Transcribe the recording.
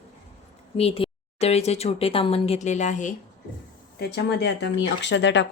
मी इथे पितळीचे छोटे तामण घेतलेले आहे. त्याच्यामध्ये आता मी अक्षदा टाकून.